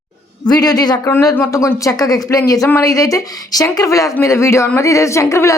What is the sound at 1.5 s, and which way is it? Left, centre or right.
Speech, left.